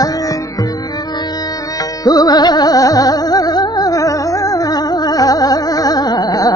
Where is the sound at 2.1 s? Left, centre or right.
Left.